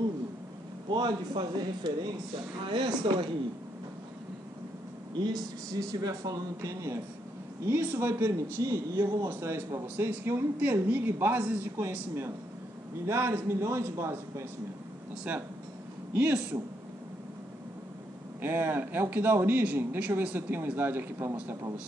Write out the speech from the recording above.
Pode fazer referência a esta URI. E se estiver falando TNF. E isso vai permitir, e eu vou mostrar isso para vocês, que eu interligue bases de conhecimento. Milhares, milhões de bases de conhecimento, tá certo? Isso é o que dá origem. Deixa eu ver se eu tenho um slide aqui para mostrar para vocês.